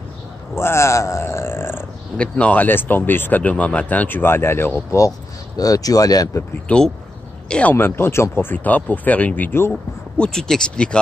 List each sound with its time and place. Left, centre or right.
0.6 s grunt: left
2.1 s speech: centre
5.6 s speech: left
6.7 s a man's voice: centre
7.7 s speech: left; by 11.0 s centre